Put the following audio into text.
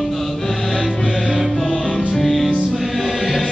The land where palm trees sway.